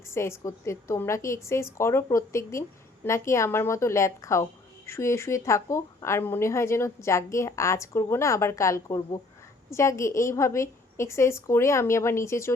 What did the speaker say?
Exercise করতে। তোমরা কি এক্সারসাইজ করো প্রত্যেক দিন, নাকি আমার মতো ল্যাদ খাও, শুয়ে শুয়ে থাকো আর মনে হয় যেন যাকগে আজ করবো না আবার কাল করব। যাকগে এইভাবে এক্সারসাইজ করে আমি আবার নিচে চলে।